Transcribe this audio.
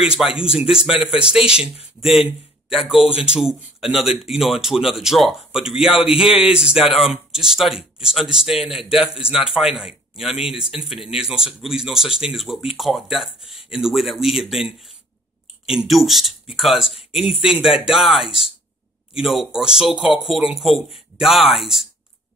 By using this manifestation, then that goes into another, you know, into another draw. But the reality here is that just study, just understand that death is not finite. You know what I mean? It's infinite, and there's really no such thing as what we call death in the way that we have been induced, because anything that dies, you know, or so-called quote unquote dies,